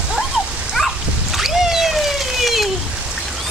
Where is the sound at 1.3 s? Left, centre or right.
Centre.